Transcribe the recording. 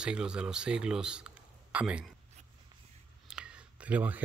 Siglos de los siglos. Amén. Del Evangelio.